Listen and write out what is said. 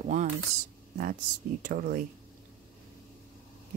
Once. That's, you totally.